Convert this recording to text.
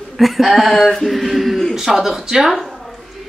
شادخ جان.